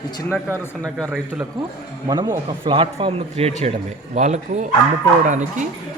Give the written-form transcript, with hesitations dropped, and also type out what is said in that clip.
ఈ చిన్నకారు సన్నకారు రైతులకు మనము ఒక ప్లాట్ఫామ్ను క్రియేట్ చేయడమే, వాళ్ళకు అమ్ముకోవడానికి.